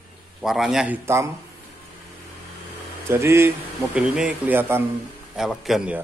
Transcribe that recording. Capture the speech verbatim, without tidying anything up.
Warnanya hitam. Jadi mobil ini kelihatan elegan ya.